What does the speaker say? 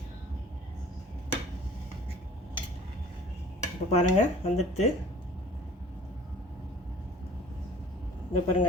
இப்போ பாருங்கள் வந்துடுது. இந்த பாருங்கள்.